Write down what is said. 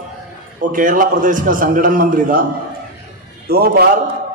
वो केरला प्रदेश का संगठन मंत्री था। 2 बार।